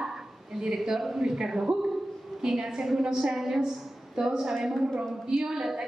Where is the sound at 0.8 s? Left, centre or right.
Centre.